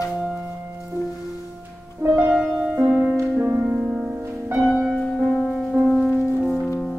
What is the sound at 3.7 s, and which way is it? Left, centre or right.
Music, centre.